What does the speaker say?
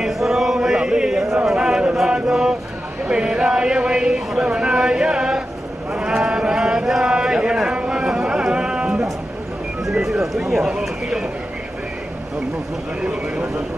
कुबेराय वै श्रवणाय महाराजाय नमः.